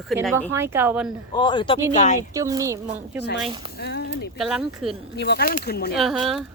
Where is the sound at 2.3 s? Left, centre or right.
Centre.